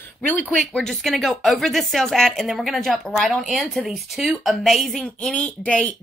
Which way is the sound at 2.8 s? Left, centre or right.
Centre.